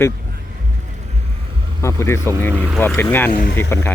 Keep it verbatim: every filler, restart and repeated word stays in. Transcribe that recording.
ตึก มาพุทธิสงฆ์อย่างนี้เพราะว่าเป็นงานที่ค่อนข้าง